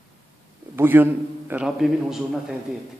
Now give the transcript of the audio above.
Bugün Rabbimin huzuruna tevdi ettik.